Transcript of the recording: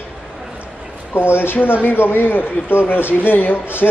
Como decía un amigo mío, un escritor brasileño,